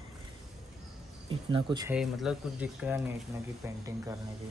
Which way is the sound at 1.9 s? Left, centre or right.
Centre.